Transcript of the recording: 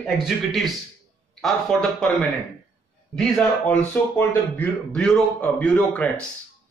Executives are for the permanent. These are also called the bureaucrats.